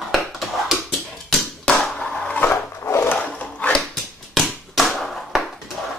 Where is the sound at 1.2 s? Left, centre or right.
Centre.